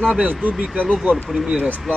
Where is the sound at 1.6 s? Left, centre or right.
Right.